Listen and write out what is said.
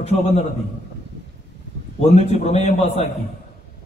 പ്രക്ഷോഭം നടത്തി, ഒന്നിച്ച് പ്രമേയം പാസാക്കി.